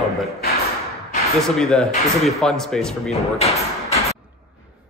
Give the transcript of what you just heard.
But this will be a fun space for me to work on.